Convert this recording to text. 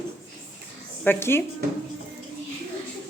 Bakayım.